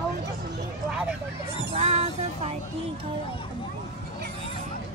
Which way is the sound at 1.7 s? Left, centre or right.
Right.